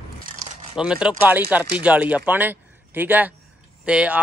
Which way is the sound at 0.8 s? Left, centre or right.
Centre.